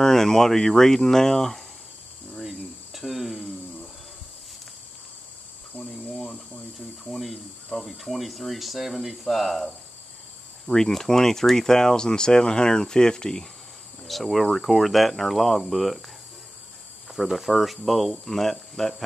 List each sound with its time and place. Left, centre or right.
0.0 s speech: centre
2.3 s cricket: centre
5.7 s cricket: left
7.1 s speech: centre
10.7 s speech: centre
14.0 s speech: centre
17.1 s speech: centre